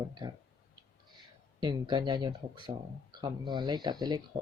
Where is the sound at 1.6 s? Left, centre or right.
Centre.